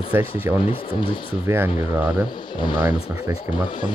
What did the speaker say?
Tatsächlich auch nichts, um sich zu wehren gerade. Oh nein, das war schlecht gemacht von